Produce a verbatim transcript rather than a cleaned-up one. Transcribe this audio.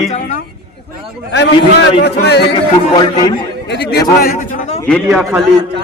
বিভিন্ন স্কুল থেকে football team এবং জেলিয়াখালীর।